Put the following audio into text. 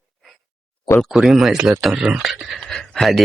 Qual kuri mais la tan rond. Hadi.